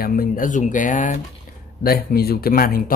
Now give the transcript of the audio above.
Mình đã dùng cái đây, mình dùng cái màn hình to.